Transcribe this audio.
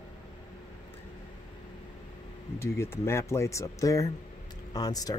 You do get the map lights up there, OnStar